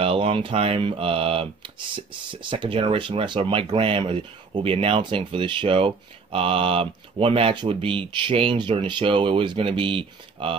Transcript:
Longtime second generation wrestler Mike Graham will be announcing for this show. One match would be changed during the show. It was going to be